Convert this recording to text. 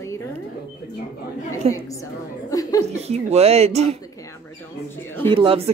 Later? I think so. He would. Love the camera, don't you? He loves the